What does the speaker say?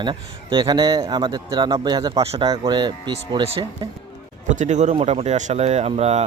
না। তো এখানে আমাদের 93,500 টাকা করে পিস পড়েছে। প্রতিটি গরু মোটামুটি আসলে আমরা।